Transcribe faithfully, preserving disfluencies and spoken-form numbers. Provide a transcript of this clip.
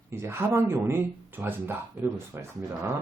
이제 하반기 운이 좋아진다, 이렇게 볼 수가 있습니다.